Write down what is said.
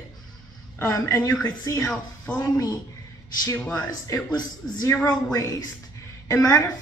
And you could see how foamy she was. It was zero waste. And matter of